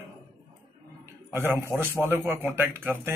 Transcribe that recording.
अगर हम फॉरेस्ट वालों को कांटेक्ट करते हैं।